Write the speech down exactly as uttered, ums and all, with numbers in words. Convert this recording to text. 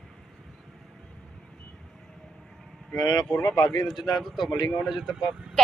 Nga na porma bagay na jud nato to, malingaw na jud ta pa.